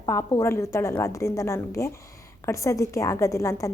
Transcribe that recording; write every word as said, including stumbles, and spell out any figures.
ಪಾಪು ಊರಲ್ಲಿ ಇರ್ತಾಳಲ್ವ, ಅದರಿಂದ ನನಗೆ ಕಟ್ಸೋದಕ್ಕೆ ಆಗೋದಿಲ್ಲ ಅಂತ.